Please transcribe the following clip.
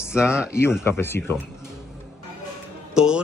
Y un cafecito. Todo.